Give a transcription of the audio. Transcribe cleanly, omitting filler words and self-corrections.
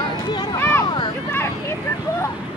Hey, you better keep your cool.